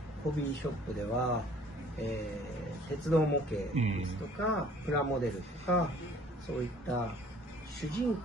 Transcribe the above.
ホビーショップでは、鉄道模型ですとか、プラモデルとか、そういった主人